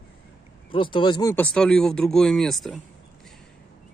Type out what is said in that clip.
Просто возьму и поставлю его в другое место.